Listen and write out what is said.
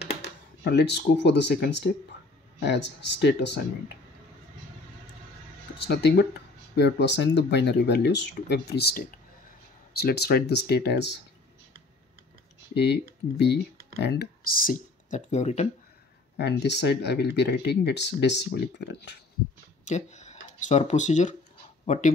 Now let's go for the second step as state assignment. It's nothing but we have to assign the binary values to every state. So let's write the state as A, B and C that we have written, and this side I will be writing its decimal equivalent. Okay, so our procedure, whatever